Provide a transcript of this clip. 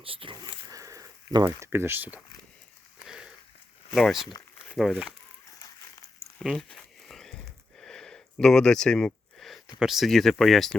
Струм. Давай, ти підеш сюди. Давай сюди. Давай, давай. Доведеться йому тепер сидіти пояснювати.